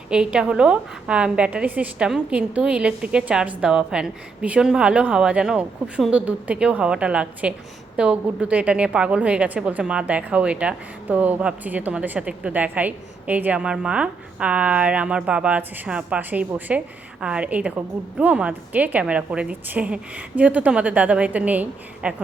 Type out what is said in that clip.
এইটা হলো battery system, কিন্তু ইলেকট্রিকে চার্জ দেওয়া ফ্যান। ভীষণ ভালো হাওয়া জানো, খুব সুন্দর দূর থেকেও হাওয়াটা লাগছে। তো গুড্ডু তো এটা নিয়ে পাগল হয়ে গেছে, বলছে মা দেখাও এটা। তো ভাবছি যে তোমাদের সাথে একটু দেখাই। এই যে আমার মা আর আমার বাবা আছে পাশেই বসে। আর এই দেখো গুড্ডু আমাকে ক্যামেরা করে দিচ্ছে, যেহেতু তোমাদের দাদাভাই তো নেই এখন।